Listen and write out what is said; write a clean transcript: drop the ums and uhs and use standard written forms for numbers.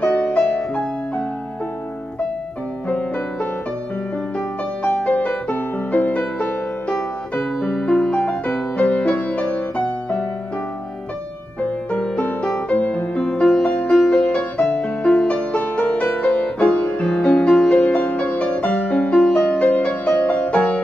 (no speech)